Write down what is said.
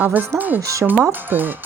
А ви знали, що мавпи